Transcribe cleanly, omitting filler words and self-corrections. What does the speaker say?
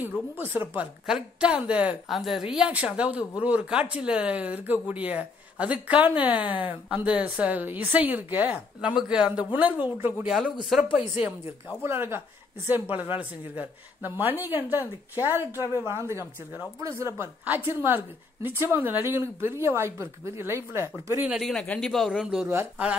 ரொம்ப சிறப்பாக இருக்கு. கரெக்டாக அந்த அந்த ரியாக்ஷன், அதாவது ஒரு ஒரு காட்சியில் இருக்கக்கூடிய அதுக்கான அந்த இசை இருக்க நமக்கு அந்த உணர்வை ஊட்டக்கூடிய அளவுக்கு சிறப்பாக இசை அமைஞ்சிருக்கு. அவ்வளோ அழகாக இசையமைப்பாளர் வேலை செஞ்சிருக்காரு. இந்த மணிகண்டன் அந்த கேரக்டராகவே வாழ்ந்து காமிச்சிருக்காரு. அவ்வளோ சிறப்பாக இருக்கு, ஆச்சரியமா இருக்கு. நிச்சயமா அந்த நடிகனுக்கு பெரிய வாய்ப்பு இருக்கு. பெரிய லைஃப்ல ஒரு பெரிய நடிகனை கண்டிப்பாக ஒரு ரவுண்ட் வருவார்.